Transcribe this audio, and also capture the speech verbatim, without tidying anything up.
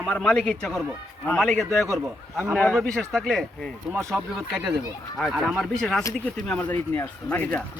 আমার মালিক ইচ্ছা করবো, আমার মালিকের দয়া করবো। আমার উপর বিশ্বাস থাকলে তোমার সব বিপদ কেটে দেবো। আর আমার বিশ্বাস আছে দিকে তুমি আমার ইট নিয়ে আসছো নাকি যা।